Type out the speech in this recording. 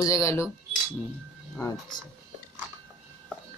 বোঝা গেল? আচ্ছা।